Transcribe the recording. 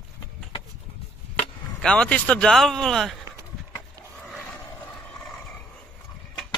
Kámo, ty jsi to dal, vole.